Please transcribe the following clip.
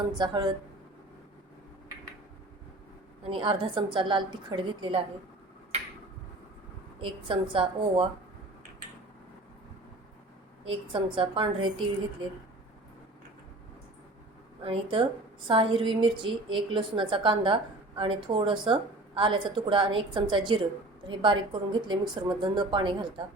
चमचा हळद आणि अर्धा चमचा लाल तिखट घेतलेला आहे. 1 चमचा ओवा, 1 चमचा पांढरे तीळ घेतले आणि इथं 6 हिरवी मिरची, 1 लसूणाचा कांदा आणि थोडंसं आल्याचा तुकडा आणि 1 चमचा जिरं. तर हे बारीक करून घेतले मिक्सरमधनं न पाणी घालता.